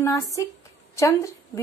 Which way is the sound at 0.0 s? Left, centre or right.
Centre.